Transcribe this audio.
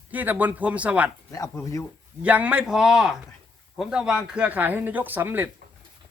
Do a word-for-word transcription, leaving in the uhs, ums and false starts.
ที่ตำบลพรมสวัสดิ์ และอำเภอพายุ ยังไม่พอ ผมต้องวางเครือข่ายให้นายกสำเร็จ